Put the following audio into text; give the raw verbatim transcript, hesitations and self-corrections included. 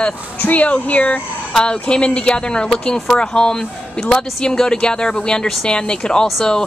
Trio here uh, who came in together and are looking for a home. We'd love to see them go together, but we understand they could also